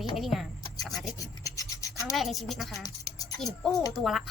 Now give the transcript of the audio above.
ไปวิ่งงานกลับมาจะได้กิน ครั้งแรกในชีวิตนะคะ กินโอ้ตัวละ